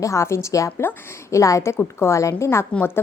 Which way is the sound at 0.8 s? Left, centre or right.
Left.